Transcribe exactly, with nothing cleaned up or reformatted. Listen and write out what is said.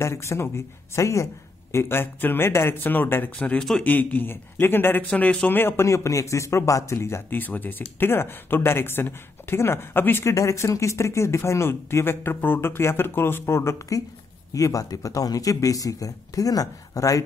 Direction होगी, सही है। एक्चुअल में डायरेक्शन और डायरेक्शन रेशो एक ही है, लेकिन डायरेक्शन रेशो में अपनी अपनी एक्सिस पर बात चली जाती है इस वजह से, ठीक है ना। तो डायरेक्शन, ठीक है ना। अब इसकी डायरेक्शन किस तरीके से डिफाइन होती है वेक्टर प्रोडक्ट या फिर क्रॉस प्रोडक्ट की, ये बातें पता होनी चाहिए, बेसिक है, ठीक है ना। राइट।